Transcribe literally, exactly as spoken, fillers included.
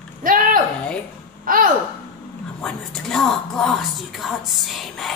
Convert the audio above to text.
No! Okay. Oh! I'm one with the glass. You can't see me.